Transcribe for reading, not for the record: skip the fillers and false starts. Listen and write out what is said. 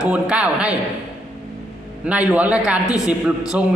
ทูลเกล้าให้ ในหลวงรัชกาลที่10ทรง